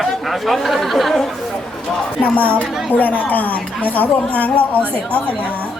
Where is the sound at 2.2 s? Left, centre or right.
Left.